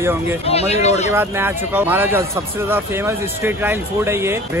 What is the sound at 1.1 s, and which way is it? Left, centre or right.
A man's voice, centre.